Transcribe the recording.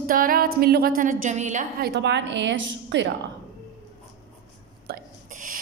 مختارات من لغتنا الجميلة، هاي طبعا إيش؟ قراءة. طيب.